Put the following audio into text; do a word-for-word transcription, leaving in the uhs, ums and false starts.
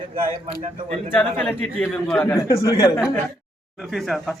गायब म्हणल्यानंतर त्यांनी चालू केलं T T M M गोळा करायला. फीस.